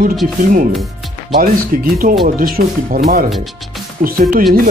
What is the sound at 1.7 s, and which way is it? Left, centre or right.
Speech, right.